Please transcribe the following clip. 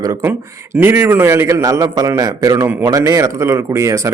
இருக்கும். நீரிழிவு நோயாளிகள் நல்ல பலனை பெறணும், உடனே ரத்தத்தில் இருக்கக்கூடிய